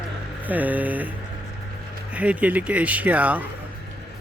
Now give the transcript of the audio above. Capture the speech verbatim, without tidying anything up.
Ee, hediyelik eşya.